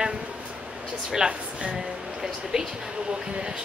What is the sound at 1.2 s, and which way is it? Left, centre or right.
Speech, right.